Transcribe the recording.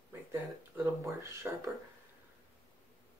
Make that a little more sharper.